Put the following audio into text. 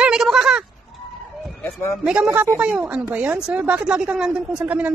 May kamukha ka! Yes, ma'am. May kamukha po kayo. Ano ba yan, sir? Bakit lagi kang nandun kung saan kami nandun?